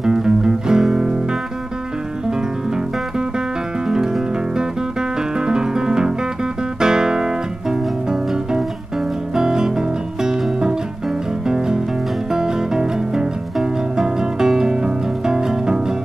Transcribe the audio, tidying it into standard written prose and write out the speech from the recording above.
(no speech)